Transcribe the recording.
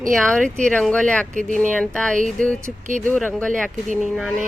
ಯಾವ ರೀತಿ ರಂಗೋಲಿ ಹಾಕಿದ್ದೀನಿ ಅಂತ. 5 ಚುಕ್ಕಿದು ರಂಗೋಲಿ ಹಾಕಿದ್ದೀನಿ ನಾನೇ.